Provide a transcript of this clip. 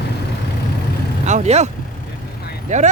เอาเดี๋ยว เดี๋ยวเด้อ